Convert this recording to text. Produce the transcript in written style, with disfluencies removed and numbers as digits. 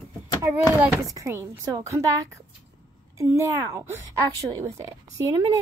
I really like this cream, so I'll come back now, actually, with it. See you in a minute.